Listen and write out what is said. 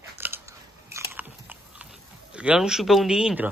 Eu nu știu pe unde intră.